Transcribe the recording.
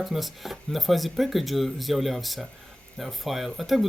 У нас на фазі package у з'являвся файл, а так.